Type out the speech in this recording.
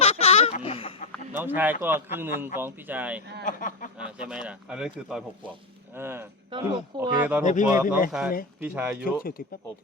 น้องชายก็ครึ่งหนึ่งของพี่ชาย ใช่ไหมล่ะ อันนั้นคือตอน6 ขวบ อ่า ตอน6 ขวบ โอเคตอน6 ขวบน้องชายพี่ชายอายุ ถือแป๊บ 6